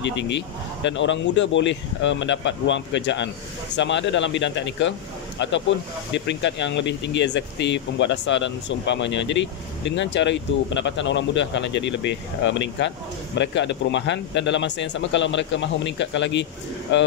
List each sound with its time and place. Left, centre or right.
0.8 s speech: left